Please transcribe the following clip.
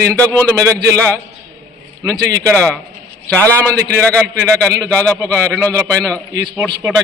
ఇంతకుముందు మెదక్ జిల్లా నుంచి ఇక్కడ చాలామంది క్రీడాకారులు దాదాపు ఒక 200 పైన ఈ స్పోర్ట్స్ కోటా.